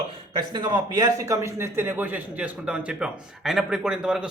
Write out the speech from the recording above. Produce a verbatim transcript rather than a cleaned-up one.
ఖచ్చితంగా మా PRC commission ఇస్తే నెగోషియేషన్ చేసుకుంటామని చెప్పాం. అయినప్పటికీ కూడా ఇంతవరకు.